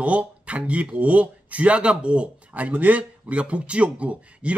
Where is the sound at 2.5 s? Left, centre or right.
Right.